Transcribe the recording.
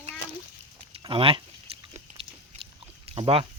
เอาไหม เอาบ่